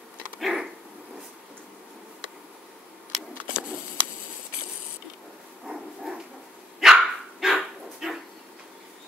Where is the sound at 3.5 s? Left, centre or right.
Centre.